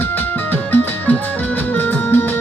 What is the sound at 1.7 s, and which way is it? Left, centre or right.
Music, left.